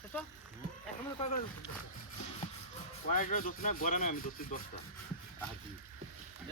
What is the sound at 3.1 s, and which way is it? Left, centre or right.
Speech, left.